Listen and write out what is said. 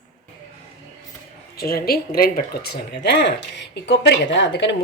చూడండి, గ్రైండ్ పట్టుకొచ్చినాను కదా, ఈ కొబ్బరి కదా, అందుకని.